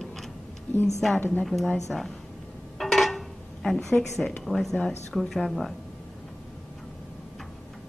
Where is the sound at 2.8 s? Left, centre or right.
Centre.